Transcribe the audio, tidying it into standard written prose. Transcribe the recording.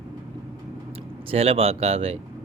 ചെലവാക്കാതെ.